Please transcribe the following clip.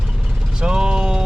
So,